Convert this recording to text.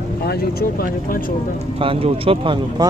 54 55 14. 54 55.